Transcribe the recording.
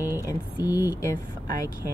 And see if I can.